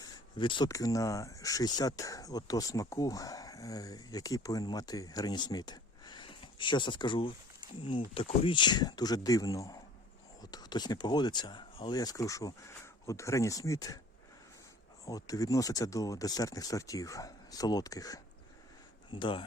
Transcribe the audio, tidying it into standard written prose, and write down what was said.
Відсотків на 60 от того смаку, який повинен мати Гренні Сміт. Зараз я скажу, ну, таку річ дуже дивну. От хтось не погодиться, але я скажу, що от Гренні Сміт от відноситься до десертних сортів, солодких. Да.